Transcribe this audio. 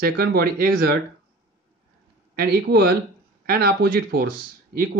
Second body exert an equal and opposite force, equal.